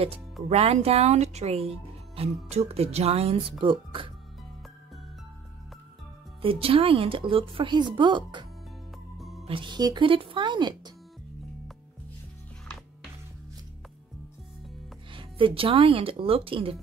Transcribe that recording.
Ran down the tree and took the giant's book. The giant looked for his book, but he couldn't find it. The giant looked in the